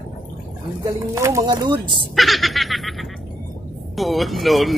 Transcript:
Ang galing nyo, mga lods. Oh, no.